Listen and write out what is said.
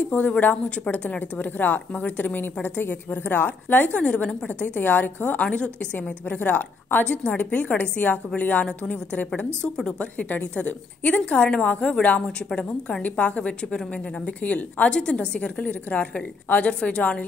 இப்போது விடாமுயற்சி படத்தில் நடித்து வருகிறார். மகிழ் திருமேனி படத்தை இயக்கி வருகிறார். லைகா நிறுவனம் படத்தை தயாரிக்க அனிருத் இசையமைத்து வருகிறார். அஜித் நடிப்பில் கடைசியாக வெளியான துணிவு திரைப்படம் super duper hit அடித்தது. இதன் காரணமாக விடாமுயற்சி படமும் கண்டிப்பாக வெற்றி பெறும் என்ற நம்பிக்கையில் அஜித்தின் ரசிகர்கள் இருக்கிறார்கள். அஜர்பைஜானில்